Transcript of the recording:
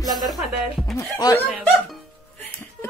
लंदर फंदर। और।